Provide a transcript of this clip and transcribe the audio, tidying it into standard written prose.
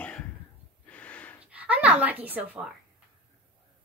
I'm not lucky so far.